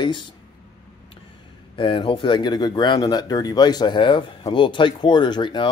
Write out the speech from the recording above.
And hopefully I can get a good ground on that dirty vise I have. I'm a little tight quarters right now.